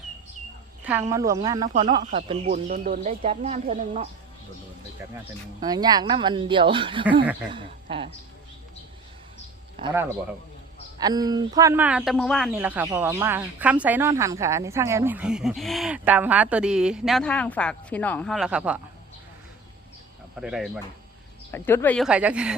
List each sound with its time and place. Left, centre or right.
0.9 s speech: centre
5.5 s speech: centre
9.8 s speech: centre
20.3 s speech: centre
21.5 s speech: centre